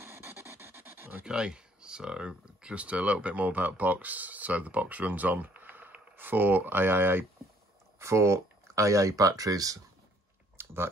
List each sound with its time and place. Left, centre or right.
0.0 s a sound: right
1.2 s speech: centre; by 7.2 s right
8.0 s speech: right
10.6 s chewing: right